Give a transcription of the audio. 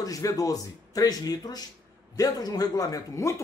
V12 3 litros, dentro de um regulamento muito